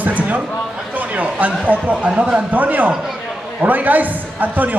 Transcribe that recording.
Usted, señor? Antonio. Another Antonio. All right, guys, Antonio.